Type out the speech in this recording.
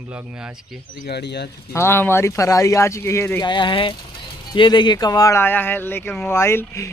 Blog में आज की हमारी गाड़ी आ चुकी है। हाँ, हमारी फरारी आ चुकी है। देखिए आया है, ये देखिए कबाड़ आया है लेके मोबाइल।